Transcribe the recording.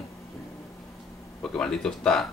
Porque maldito está.